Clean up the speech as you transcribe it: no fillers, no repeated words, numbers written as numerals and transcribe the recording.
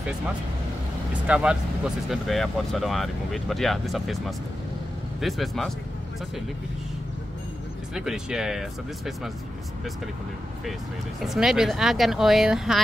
Face mask. It's covered because it's going to the airport, so I don't want to remove it. But yeah, this is a face mask. This face mask, it's actually liquidish. It's liquidish, yeah. So this face mask is basically for the face, really. So it's made with argan oil,